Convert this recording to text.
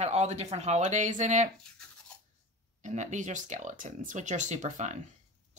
Had all the different holidays in it. And that these are skeletons, which are super fun.